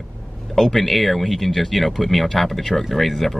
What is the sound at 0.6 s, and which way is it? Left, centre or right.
Speech, centre.